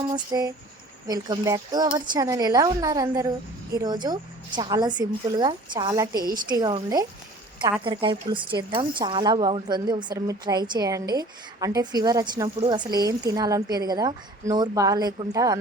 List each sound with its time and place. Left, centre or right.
0.1 s a woman's voice: centre